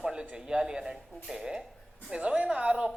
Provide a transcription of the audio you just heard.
చెయ్యాలి అని అంటే నిజమైన ఆరోపణ.